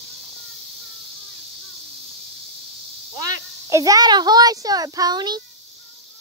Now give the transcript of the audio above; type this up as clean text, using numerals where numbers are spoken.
What? Is that a horse or a pony?